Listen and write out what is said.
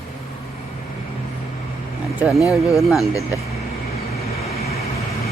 ചൊന ഒഴുകുന്നുണ്ടല്ലേ.